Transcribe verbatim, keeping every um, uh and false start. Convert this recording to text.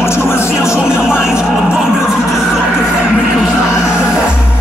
Torturous sounds from their minds. A bomb built to disrupt the fabric of time.